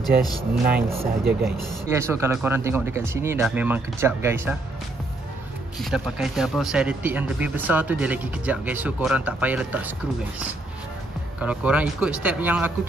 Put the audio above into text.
Just nice saja guys. Yeah, so kalau korang tengok dekat sini dah memang kejap guys ha. Kita pakai double sided tape yang lebih besar tu dia lagi kejap guys. So korang tak payah letak skru guys. Kalau korang ikut step yang aku